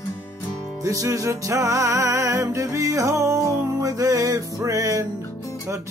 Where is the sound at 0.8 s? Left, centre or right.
Right.